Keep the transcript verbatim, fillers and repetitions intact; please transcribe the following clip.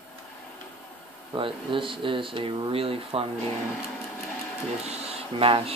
But this is a really fun game. You just smash.